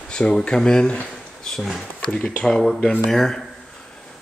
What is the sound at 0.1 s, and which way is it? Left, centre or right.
Speech, centre.